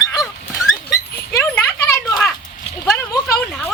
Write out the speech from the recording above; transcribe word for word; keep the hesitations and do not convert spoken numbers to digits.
એવું ના કરાય ડોહા. ઉભા રહો, હું કહું ના.